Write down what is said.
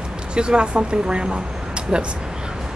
Excuse me about something, Grandma. Lips.